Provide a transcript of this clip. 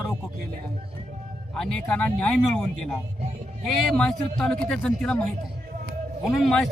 रोको केले, अनेकांना न्याय मिळवून दिला. हे माळशिरस तालुक्याच्या जनतेला माहीत आहे. म्हणून.